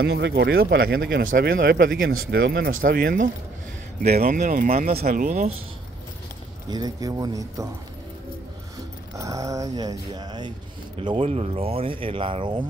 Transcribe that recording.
Un recorrido para la gente que nos está viendo. A ver, platíquenos de dónde nos está viendo, de dónde nos manda saludos. Mire qué bonito. Ay, ay, ay. Y luego el olor, el aroma.